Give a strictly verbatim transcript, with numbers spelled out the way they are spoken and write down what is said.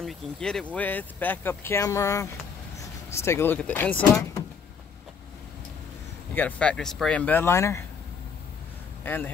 You can get it with backup camera. Let's take a look at the inside. You got a factory spray and bed liner, and the